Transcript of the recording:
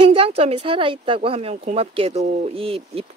생장점이 살아있다고 하면 고맙게도 이 잎.